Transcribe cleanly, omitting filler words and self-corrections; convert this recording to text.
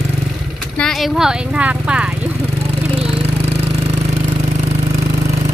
นะเองเผาเองทางป่าอยู่ที่มี